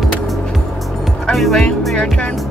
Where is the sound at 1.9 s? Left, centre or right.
Left.